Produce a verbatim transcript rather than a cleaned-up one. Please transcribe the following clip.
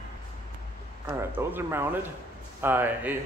All right, those are mounted. I